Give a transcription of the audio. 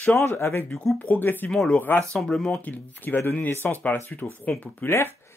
Change avec du coup progressivement le rassemblement qui va donner naissance par la suite au Front populaire.